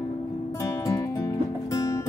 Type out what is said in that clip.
(no speech)